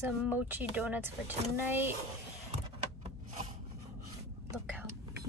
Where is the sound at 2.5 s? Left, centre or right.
Centre.